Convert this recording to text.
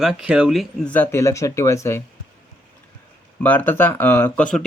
खेळवली जाते, लक्षात ठेवायचं आहे. भारताचा कसोटी.